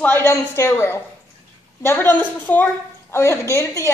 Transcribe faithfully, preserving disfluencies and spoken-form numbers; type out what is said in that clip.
Slide down the stair rail. Never done this before, and we have a gate at the